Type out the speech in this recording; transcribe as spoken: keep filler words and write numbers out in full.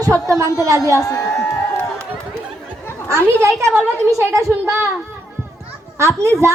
শর্ত মানতে রাজি আছি। আমি যেইটা বলবো তুমি সেইটা শুনবা। আপনি যা।